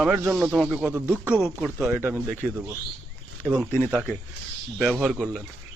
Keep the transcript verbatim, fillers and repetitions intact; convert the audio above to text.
নামের জন্য তোমাকে কত দুঃখ ভোগ করতে হয় এটা আমি দেখিয়ে দেবো। এবং তিনি তাকে ব্যবহার করলেন।